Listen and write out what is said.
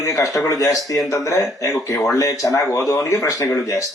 ಕಷ್ಟಗಳು ಜಾಸ್ತಿ ಅಂತಂದ್ರೆ ಹೇಗೆ? ಒಳ್ಳೆ ಚೆನ್ನಾಗಿ ಓದುವವನಿಗೆ ಪ್ರಶ್ನೆಗಳು ಜಾಸ್ತಿ.